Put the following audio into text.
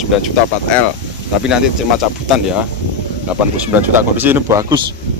Juta plat L. Tapi nanti cuma cabutan ya. 89 juta, kondisi ini bagus.